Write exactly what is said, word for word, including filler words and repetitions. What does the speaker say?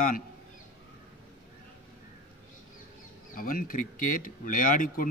அவன் கிரிக்கெட் விளையாடிக்.